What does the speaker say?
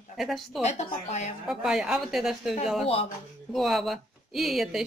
Это что? Это папайя. Папайя. А вот это что взяла? Гуава. Гуава. И это.